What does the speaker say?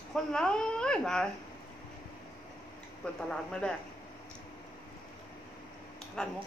คนหลายหลาย เปิดตลาดมื้อแรก ร้านหมู